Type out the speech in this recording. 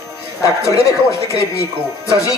Tak co kdybychom šli k rybníku? Co říkáš?